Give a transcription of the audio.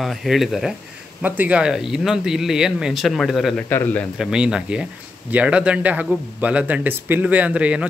ಹೇಳಿದ್ದಾರೆ. ಮತ್ತೀಗ ಇನ್ನೊಂದು ಇಲ್ಲಿ ಏನು ಮೆನ್ಷನ್ ಮಾಡಿದ್ದಾರೆ ಲೆಟರಲ್ಲಿ ಅಂದರೆ, ಮೇಯ್ನಾಗಿ ಎಡದಂಡೆ ಹಾಗೂ ಬಲದಂಡೆ ಸ್ಪಿಲ್ವೇ ಅಂದರೆ ಏನು?